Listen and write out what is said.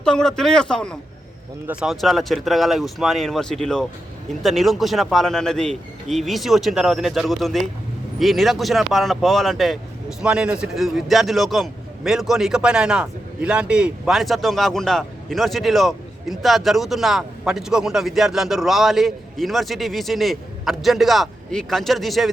మొత్తం కూడా తెలియజేస్తా ఉన్నాం. 100 సంవత్సరాల చరిత్ర గల ఉస్మానియా యూనివర్సిటీలో ఇంత నిరంకుశన పాలన అనేది ఈ వీసీ వచ్చిన తర్వాతనే జరుగుతుంది. ఈ నిరంకుశన పాలన పోవాలంటే ఉస్మానియా యూనివర్సిటీ విద్యార్థి లోకం మేలుకొని ఇకపైన అయినా ఇలాంటి బానిసత్వం కాకుండా యూనివర్సిటీలో ఇంత జరుగుతున్నా పట్టించుకోకుండా విద్యార్థులందరూ రావాలి. యూనివర్సిటీ వీసీని అర్జెంటుగా ఈ కంచెలు తీసే.